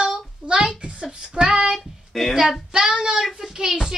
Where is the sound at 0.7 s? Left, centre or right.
Right.